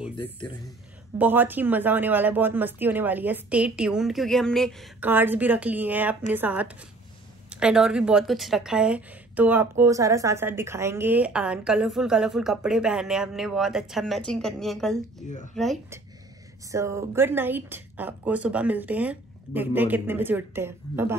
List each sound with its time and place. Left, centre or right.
1.1 s a woman's voice: centre